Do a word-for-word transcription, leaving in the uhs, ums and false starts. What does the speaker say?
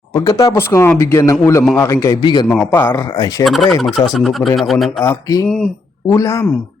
Pagkatapos ko nga bigyan ng ulam ang aking kaibigan, mga par, ay syempre magsasandok na rin ako ng aking ulam.